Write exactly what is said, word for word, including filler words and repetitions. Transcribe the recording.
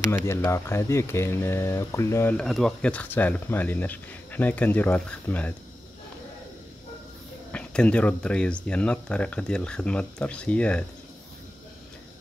الخدمة ديال العقادي كاين كل الأذواق كتختلف، ما عليناش. حنا كنديروا هاد الخدمة هادي، كنديروا الضريس ديالنا. الطريقة ديال الخدمة الضرس هي هادي.